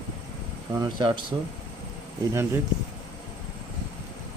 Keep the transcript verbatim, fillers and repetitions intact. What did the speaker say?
সমান হচ্ছে আটশো, এইট হান্ড্রেড।